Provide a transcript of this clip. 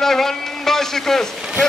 Run bicycles.